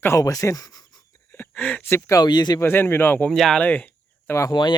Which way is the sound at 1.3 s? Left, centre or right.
Left.